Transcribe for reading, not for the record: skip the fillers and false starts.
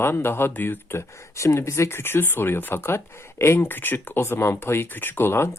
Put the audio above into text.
Daha büyüktü. Şimdi bize küçüğü soruyor fakat en küçük, o zaman payı küçük olan.